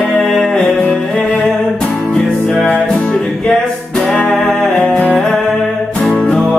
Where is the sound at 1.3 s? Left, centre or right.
Centre.